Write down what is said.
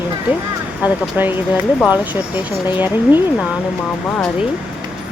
அதுக்கப்புறம் இது வந்து பாலசோர் ஸ்டேஷனில் இறங்கி நான், மாமா, ஹரி.